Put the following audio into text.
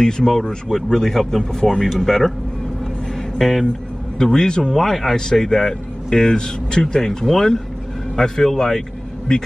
These motors would really help them perform even better. And the reason why I say that is two things. One, I feel like